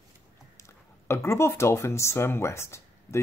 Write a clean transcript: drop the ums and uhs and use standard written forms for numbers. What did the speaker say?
A group of dolphins swam west. They